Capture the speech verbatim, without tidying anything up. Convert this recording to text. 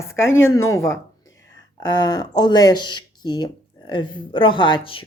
Асканія Нова, е, Олешки, е, Рогач.